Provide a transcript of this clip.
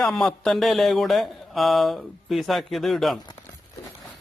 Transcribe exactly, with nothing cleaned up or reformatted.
ആ മത്തന്റെ ഇലയെ കൂടെ പീസാക്കിയത് ഇടാണ്.